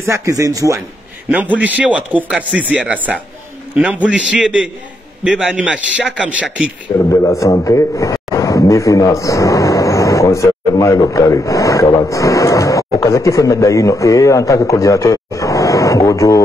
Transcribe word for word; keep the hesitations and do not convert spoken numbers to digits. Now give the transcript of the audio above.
Zake zenzuani namvulishie watukufu karsizi ya rasa namvulishie be bebani mashaka mshakiki. De la santé ni finance concernant l'hôpital Kabati. Ukazaki fe meda yino e en tant que coordinateur ngojo.